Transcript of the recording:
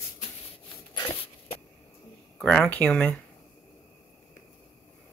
Ground cumin.